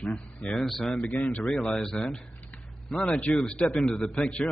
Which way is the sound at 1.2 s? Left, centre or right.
Left.